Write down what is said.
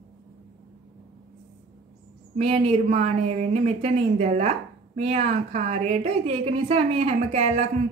මෙය නිර්මාණය වෙන්නේ මෙතන ඉඳලා මේ ආකාරයට. ඉතින් ඒක නිසා මේ හැම කෑල්ලක්ම.